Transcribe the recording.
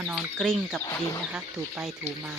นอนกลิ้งกับดินนะคะ ถูไปถูมา